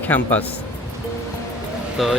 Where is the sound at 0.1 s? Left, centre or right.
Centre.